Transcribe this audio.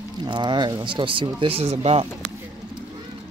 All right, let's go see what this is about.